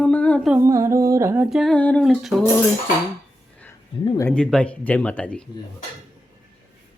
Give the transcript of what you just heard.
તમારો રાજા રણ છોડ છે. રંજીતભાઈ, જય માતાજી. જય માતાજી.